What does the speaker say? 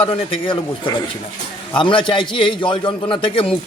কারণে থেকে গেল বুঝতে পারছি না। আমরা চাইছি এই জল যন্ত্রণা থেকে মুক্তি।